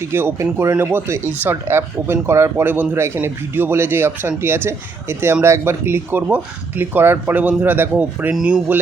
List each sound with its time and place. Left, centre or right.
0.0 s speech: right
8.3 s speech: centre